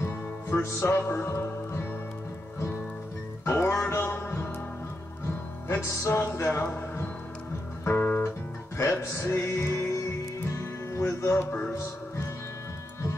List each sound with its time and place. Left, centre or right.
0.0 s music: left
3.4 s music: left
5.7 s music: left
6.6 s a man's voice: left
7.8 s music: left
8.7 s music: left